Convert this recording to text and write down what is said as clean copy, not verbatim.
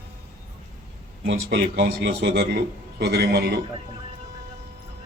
Municipal councillor సోదరులు, సోదరీమణులు.